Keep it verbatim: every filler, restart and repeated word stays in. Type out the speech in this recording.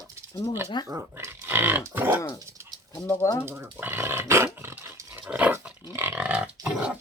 밥 먹으러 가? 응, 응. 밥 먹어? 응? 응?